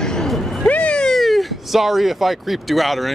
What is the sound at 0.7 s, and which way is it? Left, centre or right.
Cat, left.